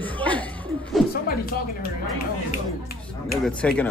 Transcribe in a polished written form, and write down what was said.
Somebody talking to her. Nigga taking a